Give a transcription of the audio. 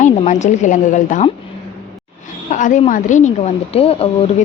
இந்த மஞ்சள் கிழங்குகள் தான். அதே மாதிரி நீங்கள் வந்துட்டு ஒரு